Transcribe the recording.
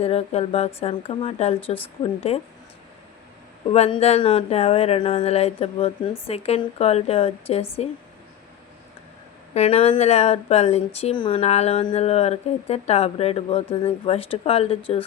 20 kilo box అనకమాటాలు చూసుకుంటే 100, 150, 200 అయితే పోతుంది. సెకండ్ క్వాలిటీ వచ్చేసి 250 రూపాయల నుంచి 400 వరకు అయితే టాప్ రేట్ పోతుంది. First quality.